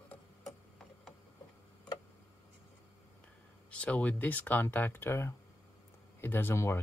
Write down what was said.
So with this contactor, it doesn't work.